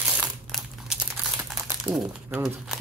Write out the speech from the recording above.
Ooh, that one's